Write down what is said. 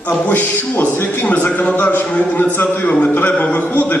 Або що, з якими законодавчими ініціативами треба виходити.